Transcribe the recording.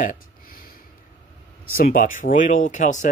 Some botryoidal